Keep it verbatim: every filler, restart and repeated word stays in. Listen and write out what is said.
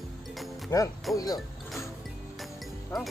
นั่นโอ้ยแล้ว